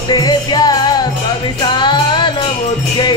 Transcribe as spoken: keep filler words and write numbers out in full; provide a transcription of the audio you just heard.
देव्या सविशालबुद्ध्यै।